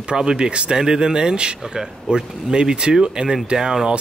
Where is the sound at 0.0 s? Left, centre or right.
Right.